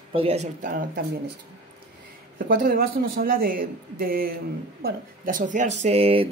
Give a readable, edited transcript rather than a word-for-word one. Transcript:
Podría ser también esto. El 4 de bastos nos habla de asociarse,